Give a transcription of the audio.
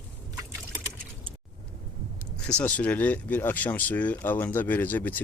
Kısa süreli bir akşam suyu avında böylece bitirdik.